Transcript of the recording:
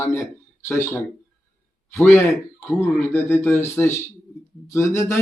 Mnie Krześniak. Wujek, kurde, ty to jesteś, to